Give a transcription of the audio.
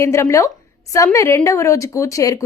కేంద్రంలో సమ్మె రెండవ రోజుకు చేరుకుంది.